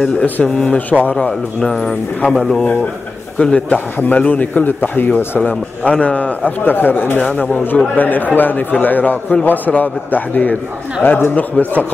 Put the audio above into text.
الاسم شعراء لبنان حملوني كل التحية والسلام. أنا أفتخر أني أنا موجود بين إخواني في العراق، في البصرة بالتحديد، هذه النخبة الثقافية.